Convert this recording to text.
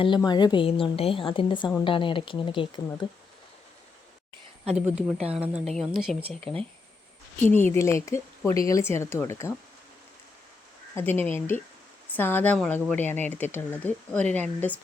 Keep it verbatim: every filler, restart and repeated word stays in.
നല്ല മഴ പെയ്യുന്നുണ്ടേ, അതിന്റെ സൗണ്ടാണ് ഇടയ്ക്കിങ്ങനെ കേൾക്കുന്നത്. അത് ബുദ്ധിമുട്ടാണെന്നുണ്ടെങ്കിൽ ഒന്ന് ക്ഷമിച്ചേക്കണേ. ഇനി ഇതിലേക്ക് പൊടികൾ ചേർത്ത് കൊടുക്കാം. അതിനു വേണ്ടി സാദാ മുളക് പൊടിയാണ് എടുത്തിട്ടുള്ളത്. ഒരു രണ്ട്.